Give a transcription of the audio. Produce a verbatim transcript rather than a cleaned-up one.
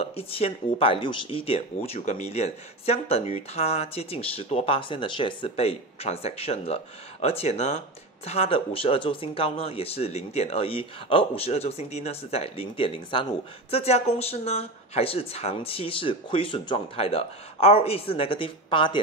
一千五百六十一点五九个 million，相等于它接近十多巴仙的 share 是被 transaction 了，而且呢，它的五十二周新高呢也是零点二一，而五十二周新低呢是在零点零三五。这家公司呢还是长期是亏损状态的，R O E 是 negative 八点。